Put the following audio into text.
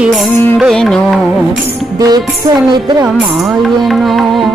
ఉండెను దీక్ష నిద్రమాయెను.